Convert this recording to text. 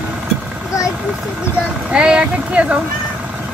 এই এক এক খেয়ে যাও।